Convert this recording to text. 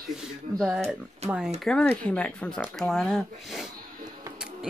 But my grandmother came back from South Carolina.